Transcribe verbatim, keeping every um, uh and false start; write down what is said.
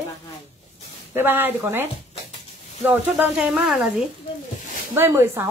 V ba mươi hai thì còn S. Rồi chốt đơn cho em mã là gì? V mười sáu.